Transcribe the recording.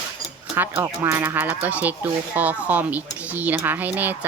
คัดออกมานะคะ แล้วก็เช็คดูคอคอมอีกทีนะคะ ให้แน่ใจ